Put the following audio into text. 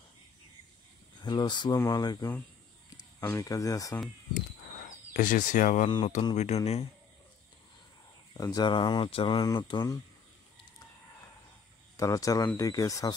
Hello, আসসালামু আলাইকুম। আমি কাজী হাসান, এসেছি আবার নতুন ভিডিও নিয়ে। যারা আমার চ্যানেলে নতুন তারা চ্যানেলটিকে।